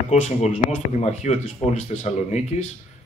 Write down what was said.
Συμβολισμό στο Δημαρχείο της πόλης Θεσσαλονίκης.